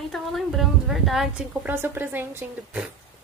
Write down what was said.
Nem tava lembrando, verdade. Tem que comprar o seu presente ainda.